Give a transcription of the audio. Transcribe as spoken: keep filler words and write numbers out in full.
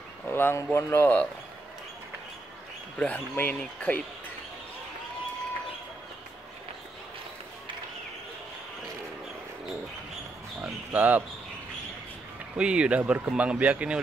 Elang bondol Brahminy Kite. Oh, mantap. Wih, udah berkembang biak ini.